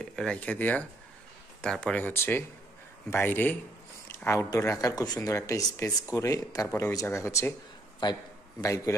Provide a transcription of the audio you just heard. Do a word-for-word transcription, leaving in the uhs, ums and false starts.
রাইখা দেয়া, তারপরে হচ্ছে বাইরে আউটডোর রাখার খুব সুন্দর একটা স্পেস করে তারপরে ওই জায়গায় হচ্ছে পাইপ বাইর করে।